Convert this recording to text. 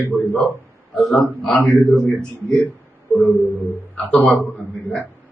போறீங்களோ அதுதான் நான் எடுக்கிற முயற்சிக்கு ஒரு அர்த்தமாக இருக்கும்னு நான் நினைக்கிறேன்.